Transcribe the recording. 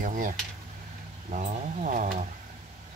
Không nha. Đó.